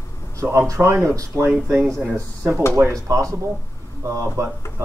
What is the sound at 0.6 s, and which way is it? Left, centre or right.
Speech, right.